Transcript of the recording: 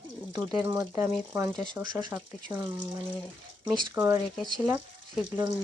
দুধের মধ্যে আমি পঞ্চশস্য সব কিছু মানে মিক্সড করে রেখেছিলাম, সেগুলো।